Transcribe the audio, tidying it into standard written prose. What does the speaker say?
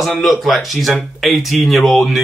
Doesn't look like she's an 18-year-old New